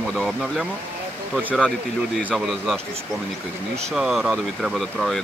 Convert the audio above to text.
Da obnavljamo. To će raditi ljudi iz Zavoda za zaštitu spomenika iz Niša. Radovi treba da traju.